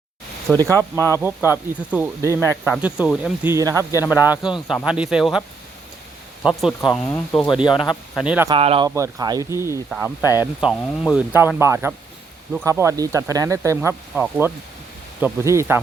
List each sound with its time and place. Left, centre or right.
0.5 s speech: centre
3.9 s speech: centre
4.2 s speech: centre
7.4 s speech: centre
8.1 s speech: centre
8.4 s speech: right
10.2 s speech: centre
10.4 s speech: centre